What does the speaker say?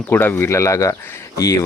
కూడా వీళ్ళలాగా ఈ.